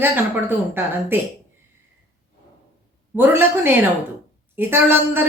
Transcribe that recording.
కనపడుతూ ఉంటాను అంతే. ఒరులకు నేనవుతూ ఇతరులందరూ.